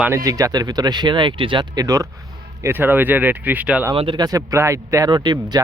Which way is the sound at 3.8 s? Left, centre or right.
Right.